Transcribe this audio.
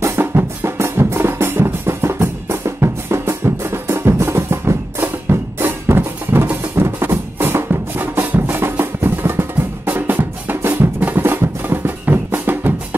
(no speech)